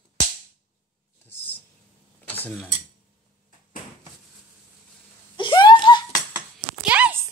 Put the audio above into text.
Terus senang. Guys.